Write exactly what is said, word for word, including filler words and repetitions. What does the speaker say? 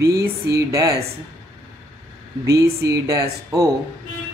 B C dash B C dash O.